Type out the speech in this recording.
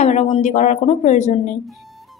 ক্যামেরাবন্দি করার কোনো প্রয়োজন নেই।